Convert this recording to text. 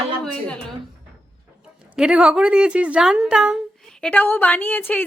হয়ে গেল। ঘেটে ঘ করে দিয়েছিস, জানতাম। এটা ও বানিয়েছে।